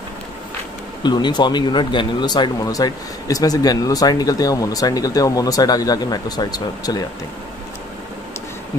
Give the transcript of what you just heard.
Colony forming unit, granulocyte, monocyte, इसमें से granulocyte निकलते हैं और मोनोसाइट निकलते हैं और मोनोसाइट आगे जाके मैक्रोसाइट्स में चले जाते हैं।